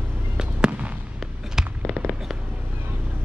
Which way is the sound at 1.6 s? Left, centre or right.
Centre.